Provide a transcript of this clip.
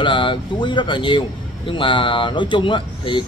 Là chú ý rất là nhiều. Nhưng mà nói chung á thì.